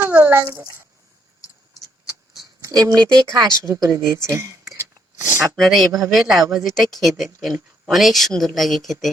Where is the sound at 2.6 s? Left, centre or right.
Right.